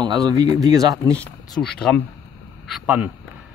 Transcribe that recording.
Also wie gesagt, nicht zu stramm spannen.